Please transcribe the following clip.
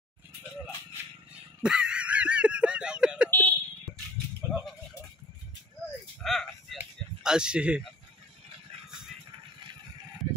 ଆସି।